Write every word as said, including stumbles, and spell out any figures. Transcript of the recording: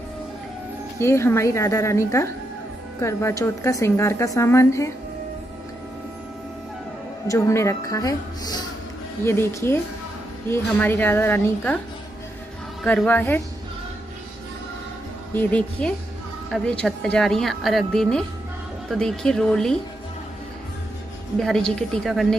ये हमारी राधा रानी का करवा चौथ का श्रृंगार का सामान है जो हमने रखा है। ये देखिए, ये हमारी राधा रानी का करवा है। ये देखिए, अब ये छत पे जा रही हैं अर्घ देने। तो देखिए रोली बिहारी जी के टीका करने।